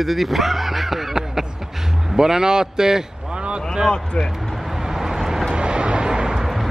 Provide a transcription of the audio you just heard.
Di Buonanotte. Buonanotte. Buonanotte.